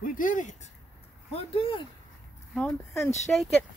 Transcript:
We did it. All done. All done. Shake it.